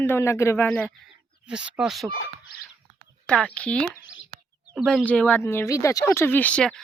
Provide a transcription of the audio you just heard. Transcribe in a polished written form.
Będą nagrywane w sposób taki. Będzie ładnie widać. Oczywiście.